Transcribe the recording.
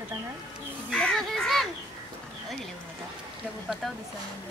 লেবু পাতাও দিছেন।